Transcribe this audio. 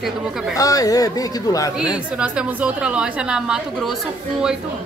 Do Boca Aberta. Ah, é, bem aqui do lado, né? Isso, nós temos outra loja na Mato Grosso 181.